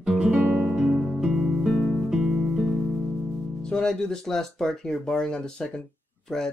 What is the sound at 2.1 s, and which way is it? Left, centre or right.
Music, centre.